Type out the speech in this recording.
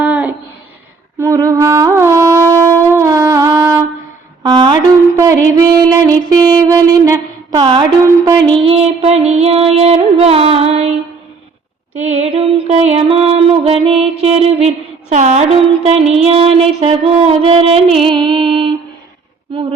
முருகா. ஆடும் பரிவேலணி சேவலின பாடும் பணியே பணியாய் அருள்வாய். தேடும் கயமாமுகனே செருவில் சாடும் தனியானை சகோதரனே.